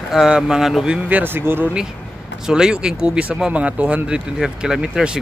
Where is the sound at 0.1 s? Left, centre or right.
Centre.